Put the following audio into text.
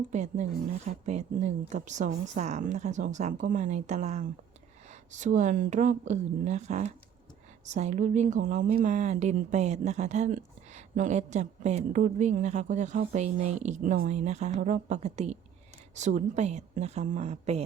81 นะคะ 81 กับ 23 นะคะ 23 ก็มาในตาราง ส่วนรอบอื่นนะคะ สายรูดวิ่งของเราไม่มาเด่น 8 นะคะ ถ้าน้องเอสจับ 8 รูดวิ่งนะคะ ก็จะเข้าไปในอีกหน่อยนะคะ รอบปกติ 08 นะคะ มา